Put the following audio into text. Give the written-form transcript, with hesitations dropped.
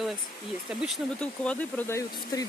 Есть. Обычно бутылку воды продают в 3.